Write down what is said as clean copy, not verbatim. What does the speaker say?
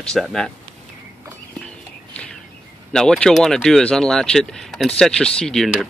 That, Matt. Now what you'll want to do is unlatch it and set your seed unit